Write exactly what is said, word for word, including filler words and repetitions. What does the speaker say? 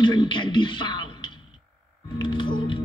Can be found.